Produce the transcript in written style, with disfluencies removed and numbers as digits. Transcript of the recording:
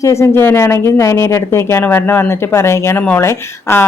ശേഷം ജയനാണെങ്കിൽ നയനയുടെ അടുത്തേക്കാണ് വന്നിട്ട് പറയുകയാണ്, മോളെ,